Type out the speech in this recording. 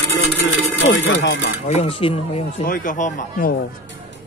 就是抽一个号码，好用心，好用心。抽一个号码。哦。